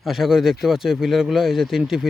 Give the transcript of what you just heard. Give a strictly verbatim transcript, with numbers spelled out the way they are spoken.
আশা করি দেখতে পাচ্ছ এই পিলারগুলো, এই যে তিনটি।